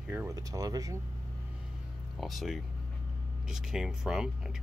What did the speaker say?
Here with the television. Also, just came from, I